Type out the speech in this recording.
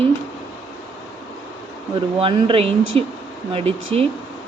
ஒரு 1.5 இன்ச்சு மடித்து.